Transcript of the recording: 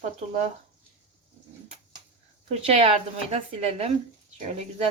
Spatula, fırça yardımıyla silelim. Şöyle güzel.